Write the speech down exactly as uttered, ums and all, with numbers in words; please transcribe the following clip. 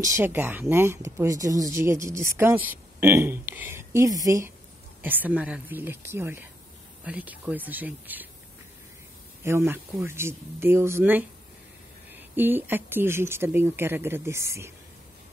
Chegar, né? Depois de uns dias de descanso e ver essa maravilha aqui, olha. Olha que coisa, gente. É uma cor de Deus, né? E aqui, gente, também eu quero agradecer.